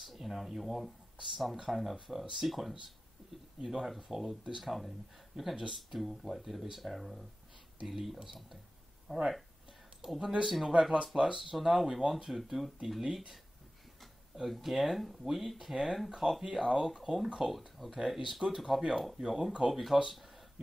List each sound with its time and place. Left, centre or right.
0.0 s speech: centre
10.7 s speech: right; by 17.9 s centre
17.9 s speech: centre
19.7 s speech: centre